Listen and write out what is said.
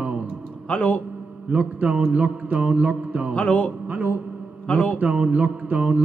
Hallo. Lockdown, Lockdown, Lockdown. Hallo. Hallo. Hallo. Lockdown, Lockdown.